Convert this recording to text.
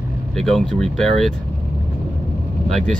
They're going to repair it. Like this.